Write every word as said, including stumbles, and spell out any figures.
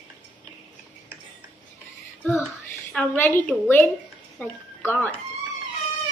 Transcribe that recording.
I'm ready to win like God.